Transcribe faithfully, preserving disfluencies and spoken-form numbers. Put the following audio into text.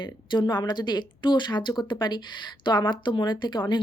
জন্য আমরা যদি একটুও সাহায্য করতে পারি, তো আমার তো মনের থেকে অনেক।